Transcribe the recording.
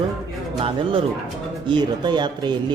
ನಾವೆಲ್ಲರೂ ಈ ರಥಯಾತ್ರೆಯಲ್ಲಿ.